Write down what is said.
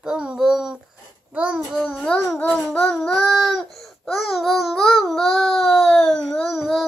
Boom, boom, boom, boom, boom, boom, boom, boom, boom, boom, boom, boom, boom, boom.